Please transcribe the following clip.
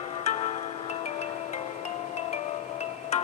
(no speech)